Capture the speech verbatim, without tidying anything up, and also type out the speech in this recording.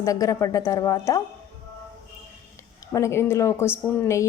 దగ్గర పడ్డ తర్వాత మనకి ఇందులో ఒక స్పూన్ నెయ్యి.